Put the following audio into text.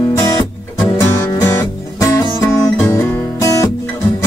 (no speech)